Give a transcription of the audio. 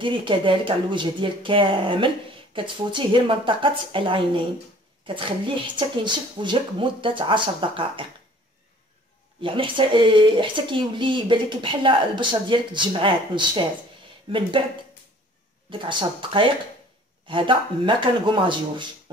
ديري كذلك على الوجه ديالك كامل، كتفوتيه غير منطقة العينين، كتخليه حتى كينشف وجهك مده 10 دقائق، يعني حتى كيولي يبان لك بحال البشرة ديالك تجمعات نشفات. من بعد ديك 10 دقائق هذا ما كنكوماجيوش.